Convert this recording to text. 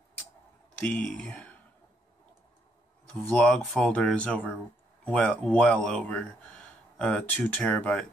The vlog folder is over, well over 2 terabyte.